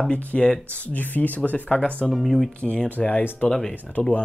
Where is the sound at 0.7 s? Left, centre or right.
Left.